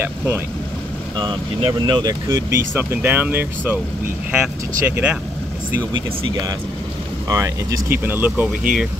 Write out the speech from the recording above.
That point. You never know, there could be something down there, so we have to check it out and see what we can see, guys. All right, and just keeping a look over here.